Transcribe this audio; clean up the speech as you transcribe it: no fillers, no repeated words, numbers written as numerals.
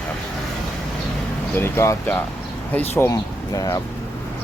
ครับ ตัวนี้ก็จะให้ชมนะครับ